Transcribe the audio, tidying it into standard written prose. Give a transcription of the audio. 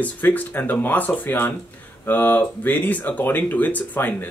Is fixed and the mass of yarn varies according to its fineness.